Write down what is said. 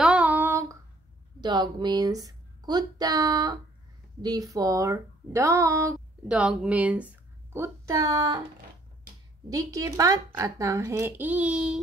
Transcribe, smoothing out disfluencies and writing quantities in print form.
Dog. Dog means कुत्ता। D for dog. Dog means कुत्ता। D के बाद आता है ई।